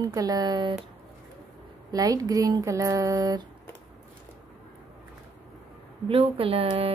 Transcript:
Color, light green color, blue color.